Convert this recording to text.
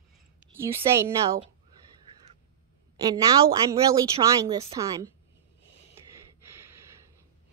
You say no. And now I'm really trying this time.